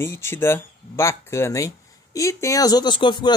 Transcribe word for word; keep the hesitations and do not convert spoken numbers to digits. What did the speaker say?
Nítida, bacana, hein? E tem as outras configurações.